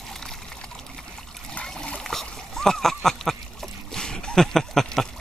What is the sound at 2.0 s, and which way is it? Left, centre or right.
Splash, centre.